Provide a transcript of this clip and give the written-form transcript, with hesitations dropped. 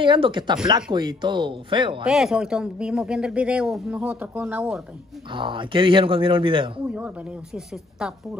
Llegando que está flaco y todo feo. Pues hoy estuvimos viendo el video nosotros con la Orbe. Ah, ¿qué dijeron cuando vieron el video? Uy, Orbe, le digo, sí, sí está puro.